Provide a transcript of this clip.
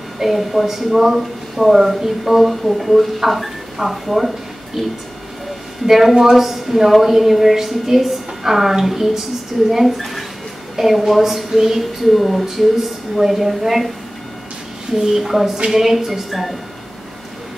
Possible for people who could afford it. There was no universities and each student was free to choose wherever he considered to study.